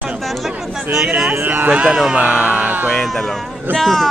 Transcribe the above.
Contarlo con tanta gracia. Cuéntanos más, cuéntalo. No.